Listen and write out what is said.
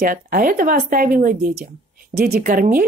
А этого оставила детям. Дети кормили.